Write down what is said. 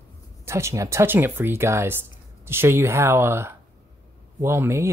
I'm touching it for you guys to show you how well made